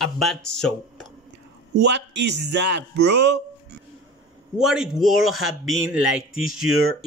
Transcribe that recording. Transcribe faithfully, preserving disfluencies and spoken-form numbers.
A bad soap. What is that, bro? What it would have been like this year.